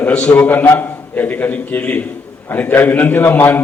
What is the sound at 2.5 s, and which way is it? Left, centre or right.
A man's voice, left.